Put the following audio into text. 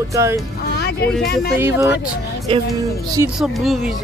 Guys, what is your favorite? If you've seen some movies.